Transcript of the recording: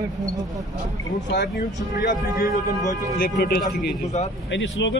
तुहुंद सारनी हुंद शुक्रिया, तुम गए योतन वोतित। Any slogan?